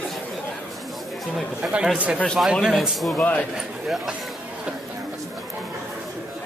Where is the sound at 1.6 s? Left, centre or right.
Centre.